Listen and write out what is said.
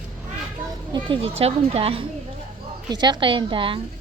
Leej twg tsis txhob puag nrad, tsis txhob qe nrad.